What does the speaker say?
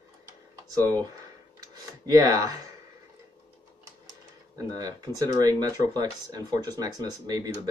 So, yeah. And considering Metroplex and Fortress Maximus may be the